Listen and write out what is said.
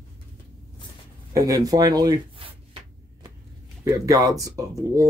And then finally, we have Gods of War.